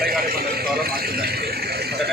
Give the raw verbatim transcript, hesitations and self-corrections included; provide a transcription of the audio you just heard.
ಗಾಡಿ ಬಂದರೆ ಪ್ರಾಬ್ಲಮ್ ಆಗ್ತದೆ.